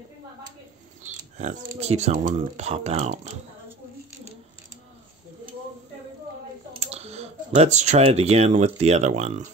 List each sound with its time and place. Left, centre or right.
1.4 s speech: right
6.8 s speech: right